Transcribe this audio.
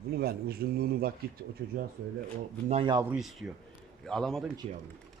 Bunu ben uzunluğunu bak git o çocuğa söyle. O bundan yavru istiyor. Alamadım ki yavru.